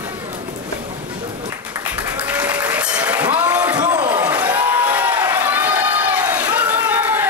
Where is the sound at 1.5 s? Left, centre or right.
Centre.